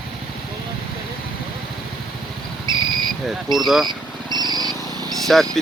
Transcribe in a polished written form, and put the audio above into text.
Evet, burada sert bir